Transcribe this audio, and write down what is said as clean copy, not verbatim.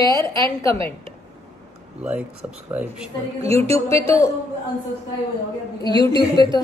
Share and comment. Like, subscribe, share. YouTube पे तो।